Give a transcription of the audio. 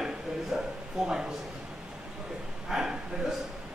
That is a 4 microsecond. Okay, and let us